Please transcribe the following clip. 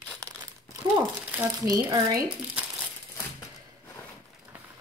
Cool. That's neat. All right.